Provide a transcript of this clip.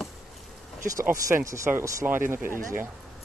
Just off centre so it will slide in a bit easier.